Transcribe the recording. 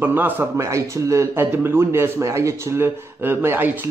بن ناصر، ما يعيطش لآدم الوناس، ما يعيطش.